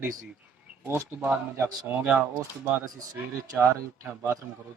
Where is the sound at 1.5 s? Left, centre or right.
Right.